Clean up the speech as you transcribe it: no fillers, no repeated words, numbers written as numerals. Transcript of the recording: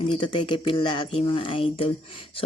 Dito tayo kay Pilaki, mga idol. So,